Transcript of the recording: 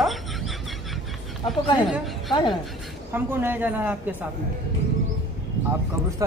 आपको कहाँ जाना है? कहाँ जाना है? हमको नहीं जाना है आपके साथ में। आप कब्रिस्तान।